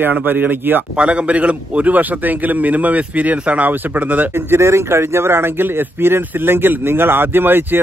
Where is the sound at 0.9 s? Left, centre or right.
Right.